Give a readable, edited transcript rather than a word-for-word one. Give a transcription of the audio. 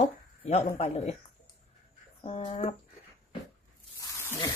เหยาะลงไปเลย ครับ